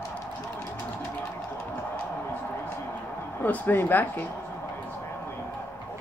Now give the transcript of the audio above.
Oh, spinning back kick.